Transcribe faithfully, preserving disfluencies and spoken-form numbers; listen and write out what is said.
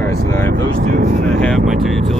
All right, so I have those two, and then I have my two utility.